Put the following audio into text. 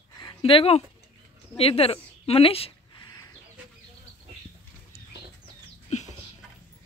देखो इधर मनीष।